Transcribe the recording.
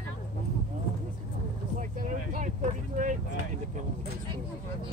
Like that every time, 33. Independently his choices.